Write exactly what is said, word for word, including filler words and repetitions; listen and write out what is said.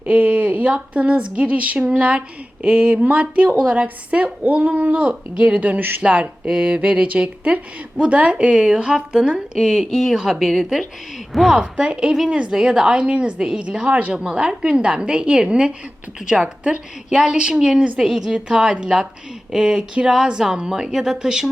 E, yaptığınız girişimler e, maddi olarak size olumlu geri dönüşler e, verecektir. Bu da e, haftanın e, iyi haberidir. Bu hafta evinizle ya da ailenizle ilgili harcamalar gündemde yerini tutacaktır. Yerleşim yerinizle ilgili tadilat, e, kira zammı ya da taşınma